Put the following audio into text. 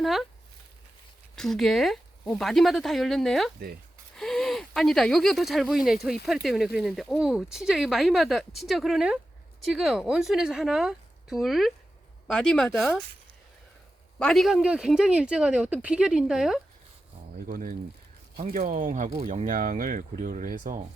하나, 두 개. 마디마다 다 열렸네요? 네. 아니다. 여기가 더 잘 보이네. 저 이파리 때문에 그랬는데. 오, 진짜 이 마디마다 진짜 그러네요? 지금 원순에서 하나, 둘, 마디마다 마디 간격이 굉장히 일정하네요. 어떤 비결이 있나요? 이거는 환경하고 영양을 고려를 해서.